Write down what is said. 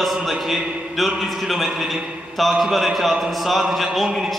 Arasındaki 400 kilometrelik takip harekatını sadece 10 gün.